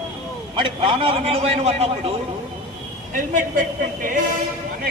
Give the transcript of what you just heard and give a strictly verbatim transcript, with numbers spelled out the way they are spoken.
మరి ప్రాణాలు విలువైనవి అన్నప్పుడు హెల్మెట్ పెట్టుకుంటే.